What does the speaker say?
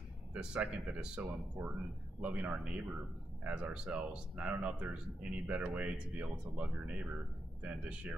The second that is so important, loving our neighbor as ourselves. And I don't know if there's any better way to be able to love your neighbor than to share.